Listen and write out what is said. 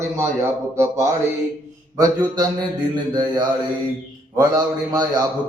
માં આભ કપાળી, ભજુ તને દીન દયાળી. વળાવડીમાં આભ.